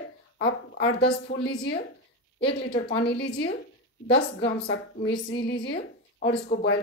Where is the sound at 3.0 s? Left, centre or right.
Left.